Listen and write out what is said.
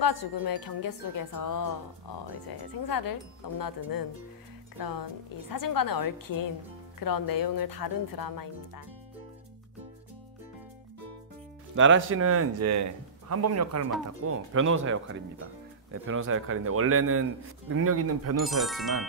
삶과 죽음의 경계 속에서 이제 생사를 넘나드는 그런 이 사진관에 얽힌 그런 내용을 다룬 드라마입니다. 나라 씨는 이제 한범 역할을 맡았고 변호사 역할입니다. 네, 변호사 역할인데 원래는 능력 있는 변호사였지만.